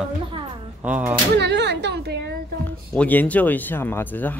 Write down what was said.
啦，啊，不能乱动别人的东西。我研究一下嘛，只是。